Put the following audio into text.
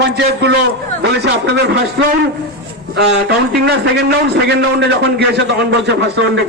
পঞ্চায়েতগুলো বলেছে আপনাদের first round counting না, second round. Second রাউন্ডে যখন গিয়েছে তখন বলছে ফার্স্ট রাউন্ডে।